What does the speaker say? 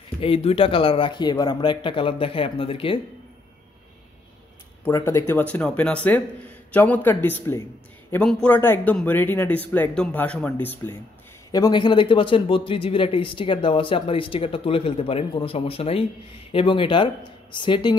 এই দুইটা কালার রাখি, এবার আমরা একটা কালার দেখাই আপনাদেরকে। প্রোডাক্টটা দেখতে পাচ্ছেন ওপেন আছে, চমৎকার ডিসপ্লে এবং পুরোটা একদম রেটিনা ডিসপ্লে, একদম ভাসমান ডিসপ্লে। এবং এখানে দেখতে পাচ্ছেন 32 জিবির একটা স্টিকার দেওয়া আছে, আপনার স্টিকারটা তুলে ফেলতে পারেন, কোনো সমস্যা নাই। এবং এটার সেটিং।